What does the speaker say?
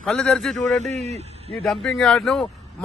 కళ్ళు తెరిచి చూడండి ఈ డంపింగ్ యార్డ్ను.